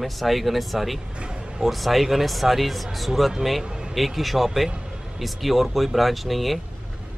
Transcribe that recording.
है साई गणेश साड़ी। और साई गणेश साड़ीज सूरत में एक ही शॉप है, इसकी और कोई ब्रांच नहीं है।